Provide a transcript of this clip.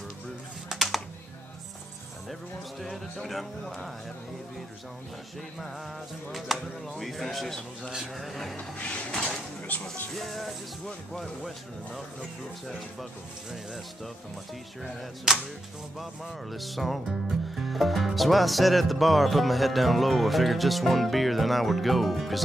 For a brew. And everyone stared, I don't know why. I had my aviators on, I shade my eyes, and must have been the long We finish this? sandals I had on. I gotta smoke a cigarette. Yeah, I just wasn't quite Western enough. No boots, hats, or buckles, or any of that stuff. And my T-shirt had some lyrics from a Bob Marley song. So I sat at the bar, put my head down low. I figured just one beer, then I would go. 'Cause